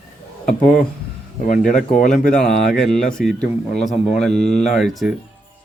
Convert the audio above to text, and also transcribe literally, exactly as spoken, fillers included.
അപ്പോൾ വണ്ടിയുടെ കോലം ഇതാണ്. ആകെ എല്ലാ സീറ്റും ഉള്ള സംഭവങ്ങളെല്ലാം അഴിച്ച്.